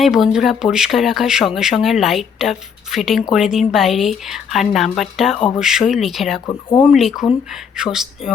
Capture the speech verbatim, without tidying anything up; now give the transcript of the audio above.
তাই বন্ধুরা, পরিষ্কার রাখার সঙ্গে সঙ্গে লাইটটা ফিটিং করে দিন বাইরে, আর নাম্বারটা অবশ্যই লিখে রাখুন, ওম লিখুন।